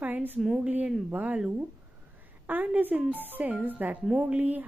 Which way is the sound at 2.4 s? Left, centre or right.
Right.